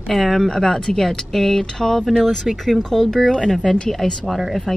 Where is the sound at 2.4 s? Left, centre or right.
Centre.